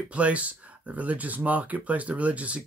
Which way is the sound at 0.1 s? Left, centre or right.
Right.